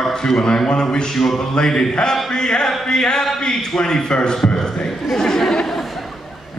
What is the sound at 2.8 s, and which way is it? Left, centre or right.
Speech, centre.